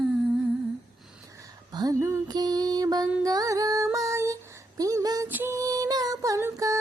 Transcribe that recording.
పలుకే బంగారమాయే పిలచిన పలుక.